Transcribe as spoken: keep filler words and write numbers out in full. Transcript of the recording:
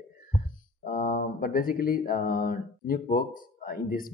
Um, but basically, uh, Nuke works uh, in this.